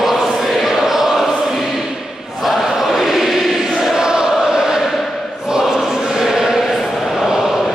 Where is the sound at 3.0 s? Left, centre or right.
Centre.